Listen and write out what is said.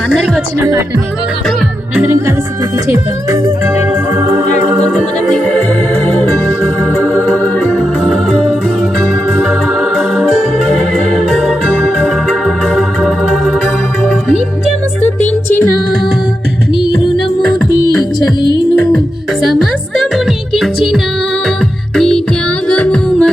అందరికి వచ్చిన పాటనే అందరం కలిసి స్తుతి చేద్దాం. నిత్యము స్తుతించిన నీ రుణము తీర్చలేను, సమస్తము నీకిచ్చిన నీ త్యాగము.